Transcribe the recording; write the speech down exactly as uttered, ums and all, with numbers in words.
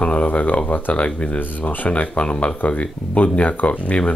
Honorowego obywatela gminy Zbąszynek, panu Markowi Budniakowi. Miejmy